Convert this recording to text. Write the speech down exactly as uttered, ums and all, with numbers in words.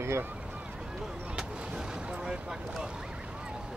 Here. Right back above.